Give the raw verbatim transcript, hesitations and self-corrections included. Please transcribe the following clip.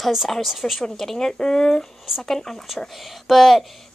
I was the first one getting it, or second, I'm not sure. But